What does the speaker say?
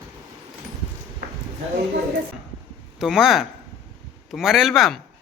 তোমার তোমার অ্যালবাম।